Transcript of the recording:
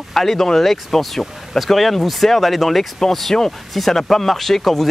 Aller dans l'expansion. Parce que rien ne vous sert d'aller dans l'expansion si ça n'a pas marché quand vous